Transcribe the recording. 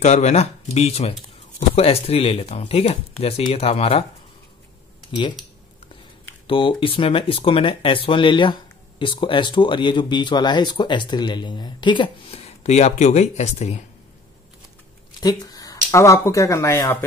Curve है ना बीच में, उसको S3 ले लेता हूँ, ठीक है। जैसे ये था हमारा ये, तो इसमें मैं इसको मैंने S1 ले लिया, इसको S2 और ये जो बीच वाला है इसको S3 ले लेंगे, ठीक है। तो ये आपकी हो गई S3, ठीक। अब आपको क्या करना है, यहाँ पे।